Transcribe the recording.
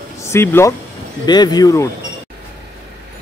C block, Bay View Road.